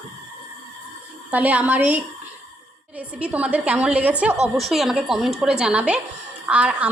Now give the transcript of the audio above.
তাহলে আমার এই রেসিপি তোমাদের কেমন লেগেছে অবশ্যই আমাকে কমেন্ট করে জানাবে। আর।